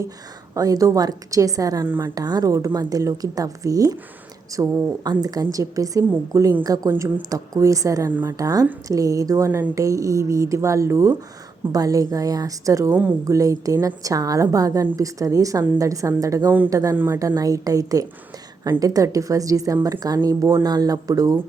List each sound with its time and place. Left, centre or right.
0.5 s a woman's voice: right
1.9 s speech: right
2.1 s a woman's voice: right
2.5 s a woman's voice: right
11.7 s a woman's voice: right
12.9 s speech: right
13.2 s a woman's voice: right
16.9 s speech: right
17.2 s a woman's voice: right